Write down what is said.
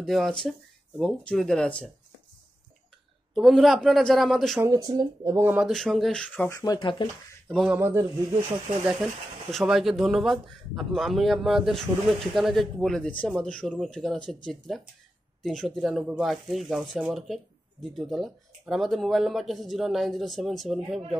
দেওয়া আছে এবং চুড়িদার আছে। তো বন্ধুরা, আপনারা যারা আমাদের সঙ্গে ছিলেন এবং আমাদের সঙ্গে সবসময় থাকেন এবং আমাদের ভিডিও সবসময় দেখেন, তো সবাইকে ধন্যবাদ। আমি আপনাদের শোরুমের ঠিকানাটা একটু বলে দিচ্ছি। আমাদের শোরুমের ঠিকানা আছে চিত্রা 393/38 গাউসিয়া মার্কেট, দ্বিতীয় তলা। আর আমাদের মোবাইল নাম্বারটা আছে 09077 5।